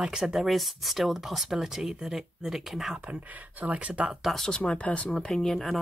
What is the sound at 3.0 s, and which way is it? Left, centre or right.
Speech, right.